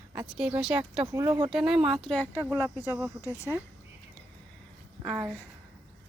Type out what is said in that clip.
আজকে এই পাশে একটা ফুলও ফোটে নাই, মাত্র একটা গোলাপি জবা ফুটেছে। আর।